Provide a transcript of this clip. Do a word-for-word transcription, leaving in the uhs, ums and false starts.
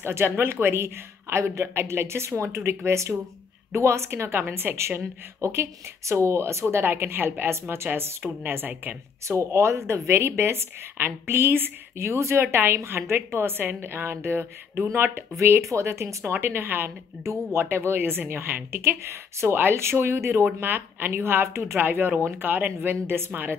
A general query, I would I'd like just want to request you, do ask in a comment section, okay, so so that I can help as much as student as I can. So all the very best, and please use your time one hundred percent, and uh, do not wait for the things not in your hand. Do whatever is in your hand, okay? So I'll show you the roadmap, and you have to drive your own car and win this marathon.